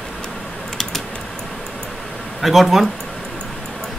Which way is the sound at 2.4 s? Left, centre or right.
Centre.